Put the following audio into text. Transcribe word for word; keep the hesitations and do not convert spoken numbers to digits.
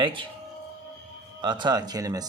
Ata kelimesi.